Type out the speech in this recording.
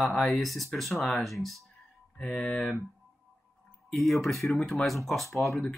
A esses personagens. E eu prefiro muito mais um cos pobre do que